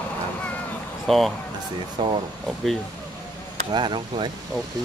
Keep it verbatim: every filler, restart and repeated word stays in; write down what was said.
ស អាសៀស អូប៊ី បាទនោះធ្វើអី អូប៊ី។